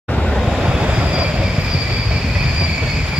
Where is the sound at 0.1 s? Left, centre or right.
Centre.